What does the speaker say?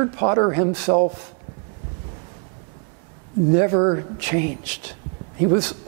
Potter himself never changed. He was